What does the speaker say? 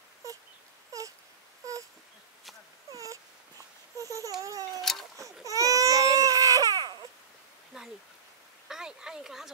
नानी, आइ, आइ कहाँ छ?